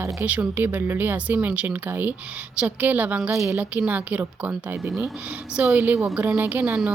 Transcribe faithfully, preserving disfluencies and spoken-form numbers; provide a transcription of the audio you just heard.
ಶುಂಠಿ, ಬೆಳ್ಳುಳ್ಳಿ, ಹಸಿಮೆಣ್ಸಿನ್ಕಾಯಿ, ಚಕ್ಕೆ, ಲವಂಗ, ಏಲಕ್ಕಿನ ಹಾಕಿ ರುಬ್ಕೊತಾ ಇದ್ದೀನಿ. ಸೊ ಇಲ್ಲಿ ಒಗ್ಗರಣೆಗೆ ನಾನು.